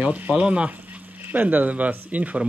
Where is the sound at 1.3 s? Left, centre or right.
Right.